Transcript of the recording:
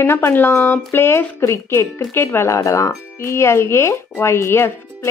என்ன பண்ணலாம்? Place cricket, cricket விளையாடலாம். PLAYS.